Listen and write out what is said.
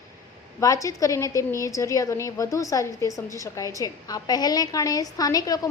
વાતચીત કરીને તેમની જરૂરિયાતોને વધુ સારી રીતે સમજી શકાય છે. આ પહેલને કારણે સ્થાનિક લોકો.